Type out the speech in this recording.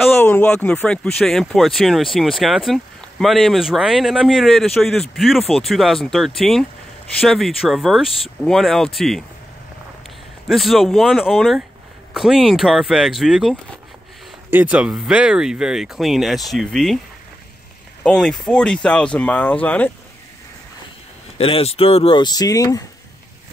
Hello and welcome to Frank Boucher Imports here in Racine, Wisconsin. My name is Ryan and I'm here today to show you this beautiful 2013 Chevy Traverse 1LT. This is a one-owner, clean Carfax vehicle. It's a very, very clean SUV. Only 40,000 miles on it. It has third row seating.